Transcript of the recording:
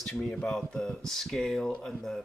To me about the scale and the